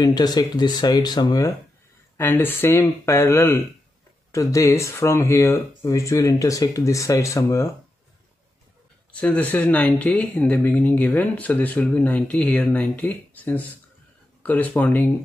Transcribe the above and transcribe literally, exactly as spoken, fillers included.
Intersect this side somewhere, and the same parallel to this from here, which will intersect this side somewhere. Since this is ninety in the beginning given, so this will be ninety, here ninety, since corresponding.